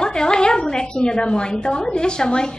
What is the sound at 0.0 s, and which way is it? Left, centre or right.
A woman's voice, centre.